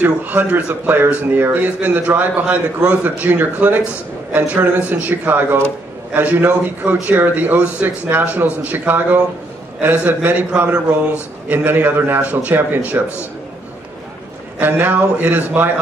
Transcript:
To hundreds of players in the area. He has been the drive behind the growth of junior clinics and tournaments in Chicago. As you know, he co-chaired the 06 Nationals in Chicago and has had many prominent roles in many other national championships. And now it is my